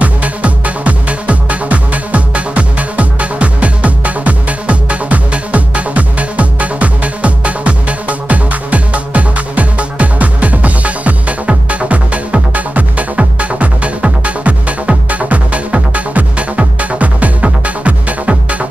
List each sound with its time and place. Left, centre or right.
0.0 s music: right